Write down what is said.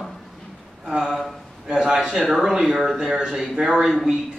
As I said earlier, there's a very weak